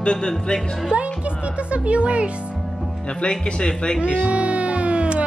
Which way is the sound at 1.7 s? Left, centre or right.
Right.